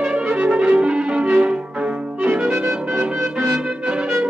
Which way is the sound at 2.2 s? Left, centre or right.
Right.